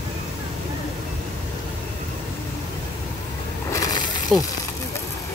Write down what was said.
Oh.